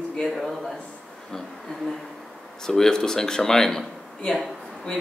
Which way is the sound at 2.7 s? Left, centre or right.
Centre.